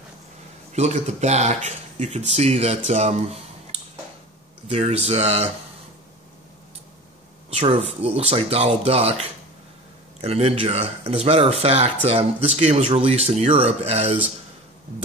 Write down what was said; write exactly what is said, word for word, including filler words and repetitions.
If you look at the back, you can see that um, there's uh, sort of what looks like Donald Duck and a ninja. And as a matter of fact, um, this game was released in Europe as